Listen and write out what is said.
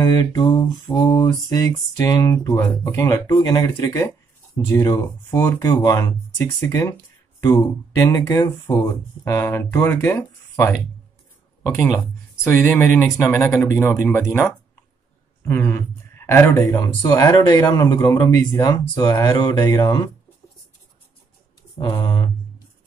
2, 4, 6, 10, 12. ஓகேங்களா? 2க்கு என்ன கிடைச்சிருக்கு? 0, 4க்கு 1, 6க்கு 2, 10க்கு 4, 12க்கு 5. ஓகேங்களா? ஸோ இதேமாரி நெக்ஸ்ட் நம்ம என்ன கண்டுபிடிக்கணும் அப்படின்னு பார்த்தீங்கன்னா arrow diagram. So arrow diagram நம்மளுக்கு ரொம்ப ரொம்ப ஈஸி தான். So arrow diagram.